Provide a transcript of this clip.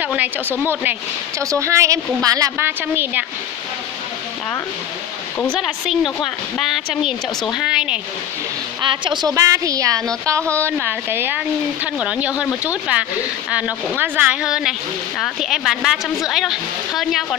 Chậu này, chậu số 1 này. Chậu số 2 em cũng bán là 300.000 ạ. Đó. Cũng rất là xinh đúng không ạ? 300.000 chậu số 2 này. Chậu số 3 thì nó to hơn và cái thân của nó nhiều hơn một chút và nó cũng dài hơn này. Đó thì em bán 350 thôi. Hơn nhau có.